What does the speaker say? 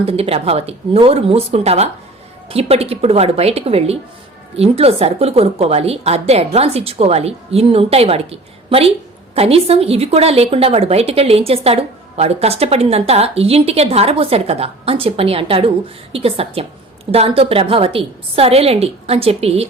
అంటుంది ప్రభావతి. నోరు మూసుకుంటావా? ఇప్పటికిప్పుడు వాడు బయటకు వెళ్లి ఇంట్లో సరుకులు కొనుక్కోవాలి, అద్దె అడ్వాన్స్ ఇచ్చుకోవాలి, ఇన్నుంటాయి వాడికి. మరి కనీసం ఇవి కూడా లేకుండా వాడు బయటకెళ్ళి ఏం చేస్తాడు? వాడు కష్టపడిందంతా ఈ ఇంటికే ధారపోశాడు కదా అని చెప్పని అంటాడు ఇక సత్యం. దాంతో ప్రభావతి సరేలేండి అని చెప్పి.